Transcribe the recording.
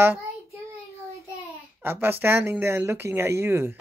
What are you doing over there? Appa standing there and looking at you.